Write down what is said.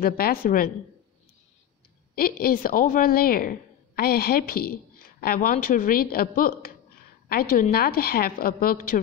The bathroom. It is over there. I am happy. I want to read a book. I do not have a book to